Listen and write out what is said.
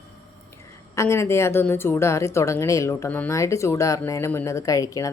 അങ്ങനെ ദേ അതൊന്ന് ചൂടാറി തുടങ്ങണേ ഉള്ളൂ കേട്ടോ. നന്നായിട്ട് ചൂടാറുന്നതിന് മുന്നേ അത് കഴിക്കണം.